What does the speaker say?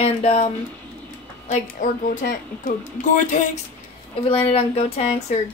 And, like, or Gotenks. If we landed on Gotenks or